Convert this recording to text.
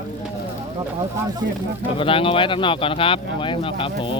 กระเป๋าตังค์เก็บนะครับ กระเป๋าตังค์เอาไว้ข้างนอกก่อนครับ เอาไว้ข้างนอกครับผม